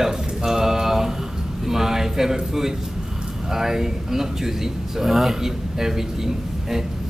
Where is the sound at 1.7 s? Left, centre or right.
Centre.